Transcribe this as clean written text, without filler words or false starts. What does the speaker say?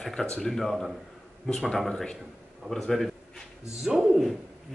Perfekter Zylinder und dann muss man damit rechnen. Aber das werdet So.